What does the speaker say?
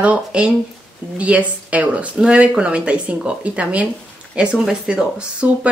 En 10 euros, 9,95. Y también es un vestido súper